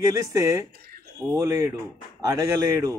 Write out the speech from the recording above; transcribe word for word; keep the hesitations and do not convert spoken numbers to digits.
గెలిస్తే పోలేడు, అడగలేడు.